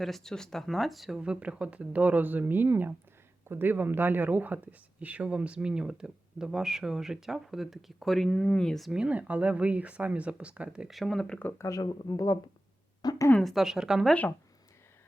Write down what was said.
Через цю стагнацію ви приходите до розуміння, куди вам далі рухатись і що вам змінювати. До вашого життя входять такі корінні зміни, але ви їх самі запускаєте. Якщо ми, наприклад, кажемо, була б старший аркан вежа,